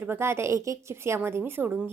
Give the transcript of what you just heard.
तर बघा, आता एक एक चिप्स यामध्ये मी सोडून.